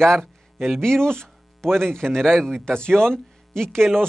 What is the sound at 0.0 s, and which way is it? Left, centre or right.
Speech, centre.